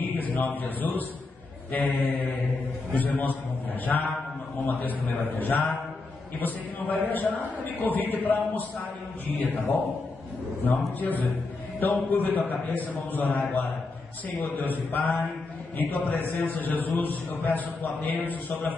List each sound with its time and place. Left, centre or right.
0.0 s a man's voice: left
7.1 s a man's voice: left